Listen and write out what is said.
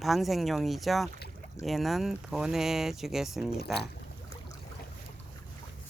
방생용이죠. 얘는 보내주겠습니다.